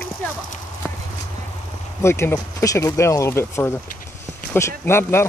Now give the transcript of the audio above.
Look, can push it down a little bit further. Push it, not.